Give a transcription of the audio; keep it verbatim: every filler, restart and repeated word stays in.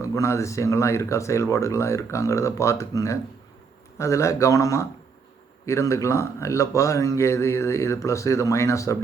குணாதிசயங்கள்லாம் இருக்கா, செயல்பாடுகள்லாம் இருக்காங்கிறத பார்த்துக்குங்க. அதில் கவனமாக இருந்துக்கலாம். இல்லைப்பா இங்கே இது இது இது ப்ளஸ், இது மைனஸ் அப்படி.